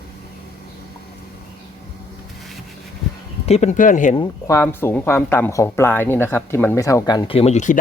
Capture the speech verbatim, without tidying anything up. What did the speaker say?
ที่เพื่อนๆเห็นความสูงความต่ำของปลายนี่นะครับ ที่มันไม่เท่ากันคือมันอยู่ที่